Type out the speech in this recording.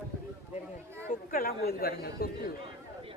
பாருங்க, கொக்கெல்லாம் போகுது பாருங்க, கொக்கு.